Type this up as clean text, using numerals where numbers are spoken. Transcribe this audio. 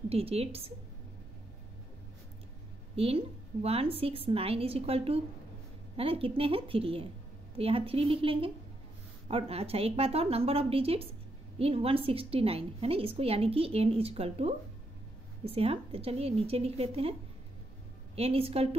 Digits in 169 is equal to, है ना, कितने हैं, 3 है, तो यहाँ 3 लिख लेंगे। और अच्छा एक बात और, number of digits in 169 है ना, इसको यानी कि n is equal to, इसे हम तो चलिए नीचे लिख लेते हैं, n is equal to।